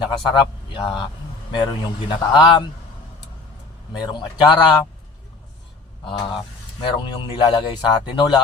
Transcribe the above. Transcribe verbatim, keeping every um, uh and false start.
Pinakasarap. Uh, meron yung ginataan, merong atsara, uh, merong yung nilalagay sa tinola.